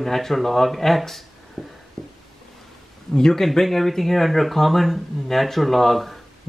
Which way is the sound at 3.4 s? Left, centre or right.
Centre.